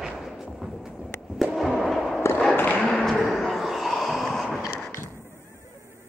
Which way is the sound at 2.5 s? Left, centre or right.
Left.